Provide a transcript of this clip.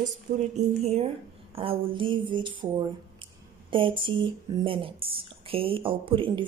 Just put it in here and I will leave it for 30 minutes. Okay, I'll put it in the